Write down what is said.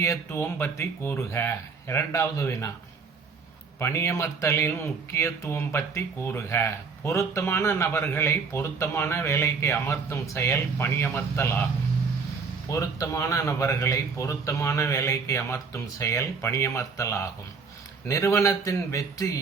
முக்கியத்துவம் பற்றி கூறுக. இரண்டாவது வினா, பணியமர்த்தலின் முக்கியத்துவம் பற்றி கூறுக. பொருத்தமான நபர்களை பொருத்தமான வேலைக்கு அமர்த்தும் செயல் பணியமர்த்தல் ஆகும். பொருத்தமான நபர்களை பொருத்தமான வேலைக்கு அமர்த்தும் செயல் பணியமர்த்தல் ஆகும். நிறுவனத்தின் வெற்றி.